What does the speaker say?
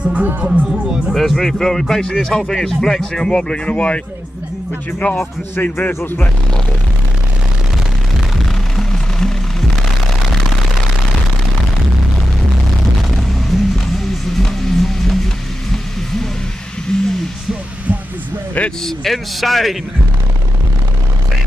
There's me filming. Basically, this whole thing is flexing and wobbling in a way which you've not often seen vehicles flex and wobble. It's insane.